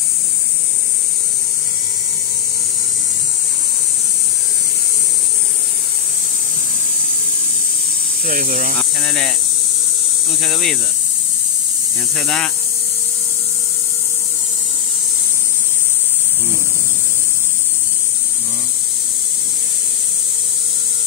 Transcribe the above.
是这意思是吧？现在在正确的位置，点菜单。